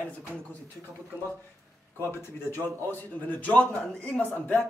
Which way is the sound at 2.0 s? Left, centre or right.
Left.